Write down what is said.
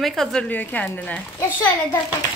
Yemek hazırlıyor kendine. Ya şöyle dök.